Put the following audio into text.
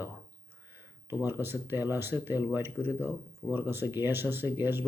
তোমার কাছে তেল আছে, তেল বাইর করে দাও। তোমার কাছে গ্যাস আছে, গ্যাস।